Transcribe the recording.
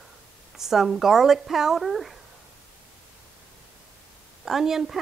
Some garlic powder, onion